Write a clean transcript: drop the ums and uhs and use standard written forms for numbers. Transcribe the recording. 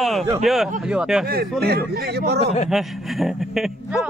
Yo. Yo. Yo.